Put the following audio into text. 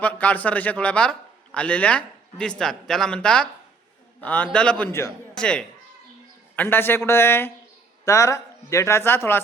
काळसर रेषा थोड्याफार आलेल्या दिसतात, त्याला म्हणतात दलपुंज. अंडाशय कुठं आहे? तर देठाचा थोडा.